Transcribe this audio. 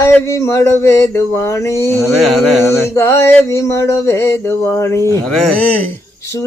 વિમળ વેદવાણી. અરે, અરે, અરે. ગાય વિમળ વેદવાણી. અરે.